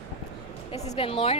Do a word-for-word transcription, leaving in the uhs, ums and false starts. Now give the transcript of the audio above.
This has been Lauren.